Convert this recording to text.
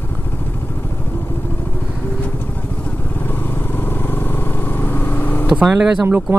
तो finally guys हम लोग कुमार।